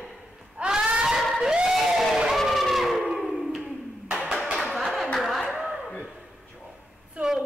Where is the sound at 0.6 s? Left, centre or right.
Centre.